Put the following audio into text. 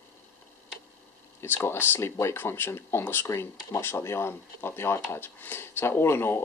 It's got a sleep-wake function on the screen, much like the iPad. So all in all,